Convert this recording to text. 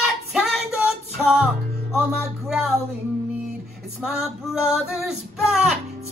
Tangled talk, all my growling need. It's my brother's back. It's